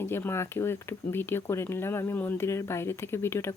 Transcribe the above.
যে মাকেও একটু ভিডিও করে নিলাম। আমি মন্দিরের বাইরে থেকে ভিডিওটা।